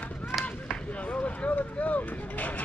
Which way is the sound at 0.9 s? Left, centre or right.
Left.